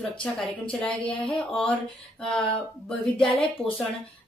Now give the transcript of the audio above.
सुरक्षा कार्यक्रम चलाया गया है और विद्यालय पोषण।